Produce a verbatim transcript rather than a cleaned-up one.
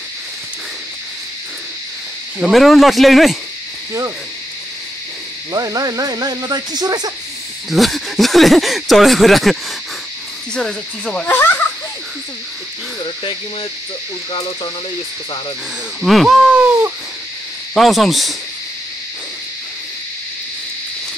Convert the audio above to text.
मेरो पनि लट्ठी ल्याइदिनु है। के हो? ल ल ल ल ल दाइ चिसो रहेछ। चढेर गइरहेको। चिसो रहेछ, चिसो भयो। त्यही भएर ट्रेकिङमा उकालो चढ्नलाई यसको सहारा लिनु। आउनुहोस् आउनुहोस्।